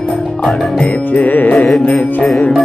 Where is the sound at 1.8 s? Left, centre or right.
Left.